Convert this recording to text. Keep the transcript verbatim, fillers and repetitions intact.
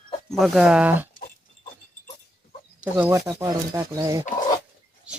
बघा, सगळं वाटा पाडून टाकलाय.